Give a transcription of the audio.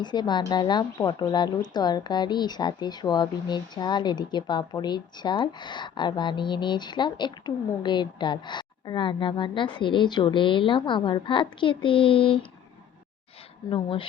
বানালাম পটল আলুর তরকারি, সাথে সোয়াবিনের ঝাল, এদিকে পাঁপড়ের ঝাল, আর বানিয়ে নিয়েছিলাম একটু মুগের ডাল। রান্না বান্না সেরে চলে এলাম আবার ভাত খেতে। নমস্কার।